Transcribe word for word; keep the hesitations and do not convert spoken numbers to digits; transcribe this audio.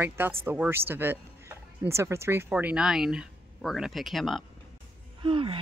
Right, that's the worst of it. And so for three forty-nine, we're gonna pick him up. All right.